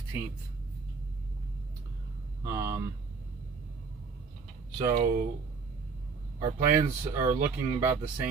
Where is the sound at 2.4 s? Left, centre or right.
Centre.